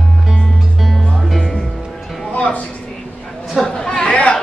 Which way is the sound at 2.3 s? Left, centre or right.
Left.